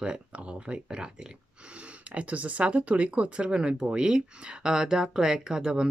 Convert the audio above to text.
radili. Eto, za sada toliko o crvenoj boji. Dakle, kada vam